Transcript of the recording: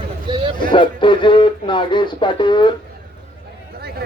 Satyajit Nagesh Patil.